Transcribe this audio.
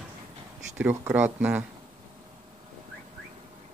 Четырехкратная.